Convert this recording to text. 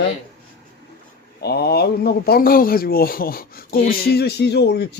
예. 아, 나 그 반가워가지고. 그 우리 시조 우리.